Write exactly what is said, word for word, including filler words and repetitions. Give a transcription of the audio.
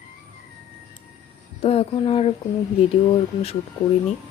তো এখন আর কোনো ভিডিও এরকম শ্যুট করিনি।